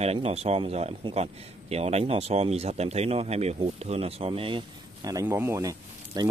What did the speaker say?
Đánh lò xo mà giờ em không còn, kiểu đánh lò xo mình giật em thấy nó hay bị hụt hơn là so với đánh bó mồi này. Đánh.